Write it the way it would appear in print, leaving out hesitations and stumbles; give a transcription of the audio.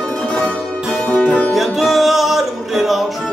E andar a morrer aos